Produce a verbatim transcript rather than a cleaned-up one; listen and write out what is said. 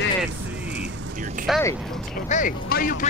Hey! Hey! Why you